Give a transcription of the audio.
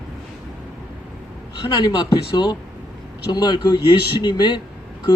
하나님 앞에서 정말 그 예수님의 그